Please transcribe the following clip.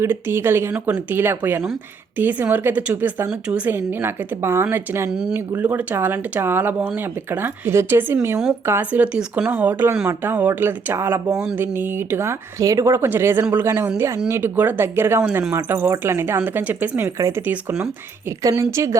Video తీయగలిగాను, కొన్ని తీయలేకపోయాను. తీసిన వరకు అయితే చూపిస్తాను, చూసేయండి. నాకైతే బాగా నచ్చినాయి అన్ని గుళ్ళు కూడా చాలా అంటే చాలా బాగున్నాయి అబ్బ ఇక్కడ. ఇది వచ్చేసి మేము కాశీలో తీసుకున్న హోటల్ అనమాట. హోటల్ అయితే చాలా బాగుంది, నీట్గా, రేటు కూడా కొంచెం రీజనబుల్ గానే ఉంది, అన్నిటికి కూడా దగ్గరగా ఉంది అనమాట హోటల్ అనేది. అందుకని చెప్పేసి మేము ఇక్కడైతే తీసుకున్నాం. ఇక్కడ నుంచి.